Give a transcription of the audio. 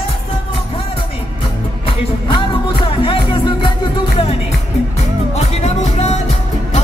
Elszámolok háromig, és három után elkezdünk együtt ugrálni. Aki nem ugrál,